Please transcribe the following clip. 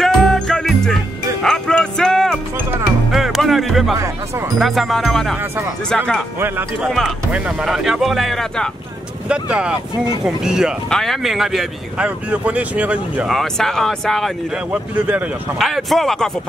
Qualité. Applaudissez. Eh, bonne arrivée, patron. Rasa mana wana. Sisaka. Ouais, la Tuma. Ya bogla irata. Data fugun kombiya. A ya menga biya biya. Ayo biya ko ne sunya yinga. Ah, sa ah sa ni da. Wa pile vert ya sama. Ay fo wa ka fo.